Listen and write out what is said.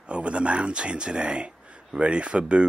Over the mountain today, ready for boo.